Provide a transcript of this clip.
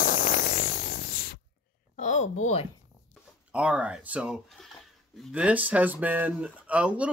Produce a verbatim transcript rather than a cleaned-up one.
Oh boy. All right, so this has been a little